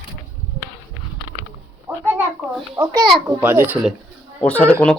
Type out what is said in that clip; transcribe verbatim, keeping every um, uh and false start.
ওকে দেখো, ওকে দেখো। ও বাজে ছেলে, ওর সাথে কোনো।